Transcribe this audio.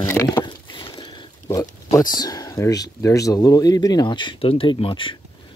But there's a little itty bitty notch. Doesn't take much.